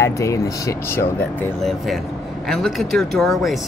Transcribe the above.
Day in the shit show that they live in. And look at their doorways.